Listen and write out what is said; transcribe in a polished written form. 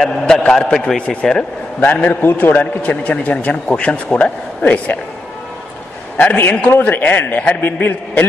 పెద్ద కార్పెట్ వేసేసారు. దాని మీద కూర్చోవడానికి చిన్న చిన్న చిన్న చిన్న కుషన్స్ కూడా వేశారు. At the enclosure end had been built.